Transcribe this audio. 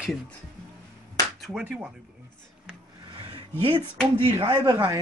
Kind. 21 übrigens. Jetzt um die Reibereien.